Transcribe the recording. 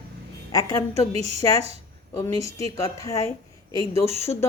একান্ত বিশ্বাস ও মিষ্টি কথায় এই দস্যু।